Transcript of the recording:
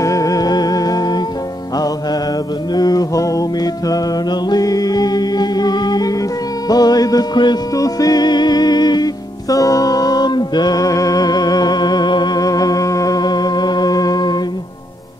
I'll have a new home eternally by the crystal sea someday.